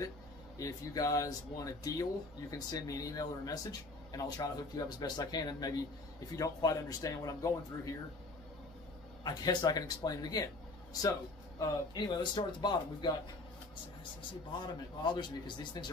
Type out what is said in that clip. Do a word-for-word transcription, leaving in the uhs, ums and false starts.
If you guys want a deal, you can send me an email or a message, and I'll try to hook you up as best I can. And maybe if you don't quite understand what I'm going through here, I guess I can explain it again. So, uh, anyway, let's start at the bottom. We've got, I say bottom, and it bothers me because these things are